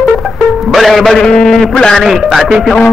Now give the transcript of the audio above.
Bare bari Fulani a cikin.